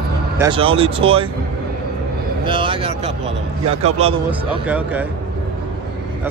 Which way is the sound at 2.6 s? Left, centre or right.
Centre.